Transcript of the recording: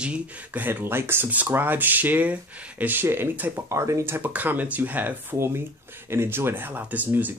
Go ahead, like, subscribe, share, and share any type of art, any type of comments you have for me, and enjoy the hell out this music.